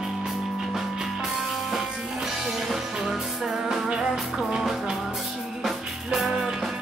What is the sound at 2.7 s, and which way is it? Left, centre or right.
Music, centre.